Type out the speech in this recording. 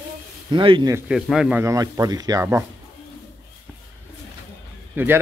Na így néz ki, és megy majd a nagy padikjába. Jó, gyere!